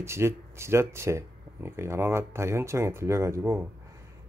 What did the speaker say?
지자체, 그러니까 야마가타 현청에 들려가지고.